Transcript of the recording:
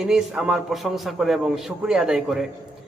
জিনিস আমার প্রশংসা করে এবং শুকরিয়া আদায় করে।